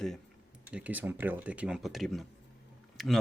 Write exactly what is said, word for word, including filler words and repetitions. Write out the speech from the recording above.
Якийсь вам прилад, який вам потрібно. Ну,